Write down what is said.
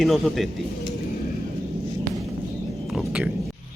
933। Okay.